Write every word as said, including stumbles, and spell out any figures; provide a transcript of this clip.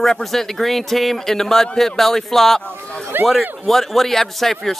Represent the green team in the mud pit belly flop. What are what what do you have to say for yourself?